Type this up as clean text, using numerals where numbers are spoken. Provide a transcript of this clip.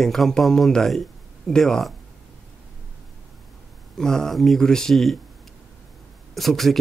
乾パン問題では、まあ、見苦しい足跡。